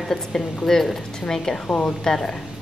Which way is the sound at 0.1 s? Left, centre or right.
Centre.